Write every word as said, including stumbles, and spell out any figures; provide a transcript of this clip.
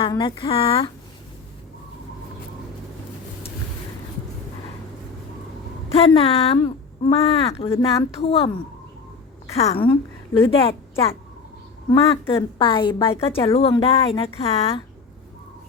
างนะคะ ถ้าน้ำมากหรือน้ำท่วม ขังหรือแดดจัด มากเกินไปใบก็จะร่วงได้นะคะ